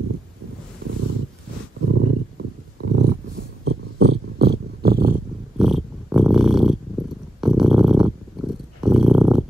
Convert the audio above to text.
(no speech)